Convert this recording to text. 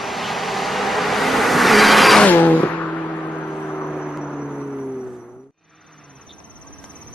(no speech)